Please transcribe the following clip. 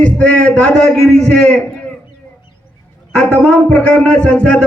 છે, દાદાગીરી છે, આ તમામ પ્રકારના સંસાધનો.